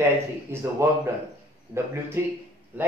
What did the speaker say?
L3 is the work done, W3.